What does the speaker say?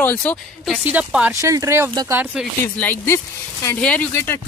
Also to see the partial tray of the car, so it is like this, and here you get a